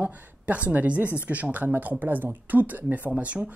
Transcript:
Personnalisé. C'est ce que je suis en train de mettre en place dans toutes mes formations.